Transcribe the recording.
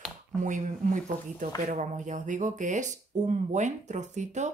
muy, muy poquito, pero vamos, ya os digo que es un buen trocito.